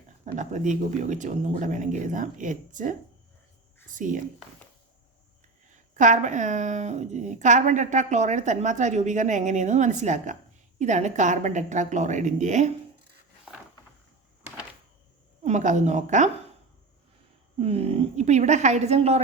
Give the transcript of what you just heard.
കണ്ടോ, പ്രതീകം ഉപയോഗിച്ച് ഒന്നും കൂടെ വേണമെങ്കിൽ എഴുതാം, HCl. Carbon tetrachloride തന്മാത്രാ രൂപീകരണം എങ്ങനെയെന്ന് മനസ്സിലാക്കാം. ഇതാണ് കാർബൺ ടെട്രാക്ലോറൈഡിന്റെ, നമുക്കത് നോക്കാം. ഇപ്പോൾ ഇവിടെ ഹൈഡ്രജൻ.